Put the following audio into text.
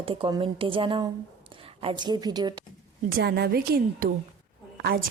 কমেন্টে জানাও। আজকের ভিডিওটা জানাবে কিন্তু। আজ।